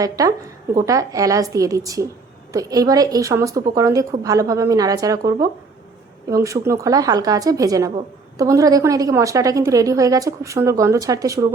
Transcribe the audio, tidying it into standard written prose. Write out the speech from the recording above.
একটা গোটা এলাচ দিয়ে দিচ্ছি। তো এইবারে এই সমস্ত উপকরণ দিয়ে খুব ভালোভাবে আমি নাড়াচাড়া করব এবং শুকনো খোলায় হালকা আছে ভেজে নেব। তো বন্ধুরা দেখুন, এদিকে মশলাটা কিন্তু রেডি হয়ে গেছে, খুব সুন্দর গন্ধ ছাড়তে শুরু।